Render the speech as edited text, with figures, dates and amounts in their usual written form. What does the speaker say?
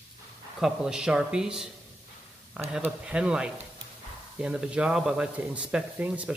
A couple of Sharpies. I have a pen light. At the end of a job, I like to inspect things, especially.